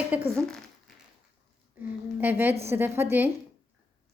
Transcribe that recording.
Bekle kızım. Evet Sedef, hadi.